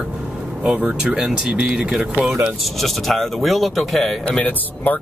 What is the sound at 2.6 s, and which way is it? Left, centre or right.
Speech, centre.